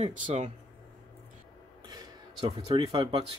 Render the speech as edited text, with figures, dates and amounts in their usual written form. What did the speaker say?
Right, so for 35 bucks,